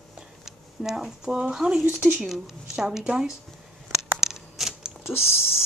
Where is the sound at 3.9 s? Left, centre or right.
Centre.